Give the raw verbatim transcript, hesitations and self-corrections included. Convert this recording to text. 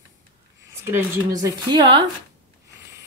Os grandinhos aqui, ó.